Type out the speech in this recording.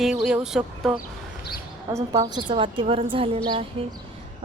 येऊ शकतो. अजून पावसाचं वातावरण झालेलं आहे.